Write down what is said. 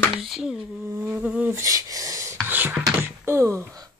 Ugh.